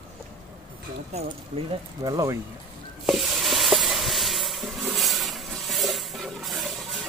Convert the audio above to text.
പുളിയുടെ വെള്ളം ഒഴിക്കുക.